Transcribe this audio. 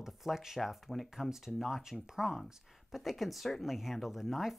The FlexShaft when it comes to notching prongs, but they can certainly handle the knife